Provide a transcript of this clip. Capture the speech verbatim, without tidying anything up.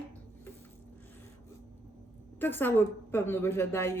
Так само, певно, виглядає.